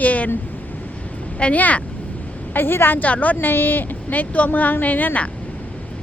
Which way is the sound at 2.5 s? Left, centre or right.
Left.